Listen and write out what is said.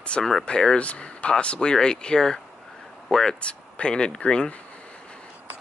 Some repairs possibly right here where it's painted green.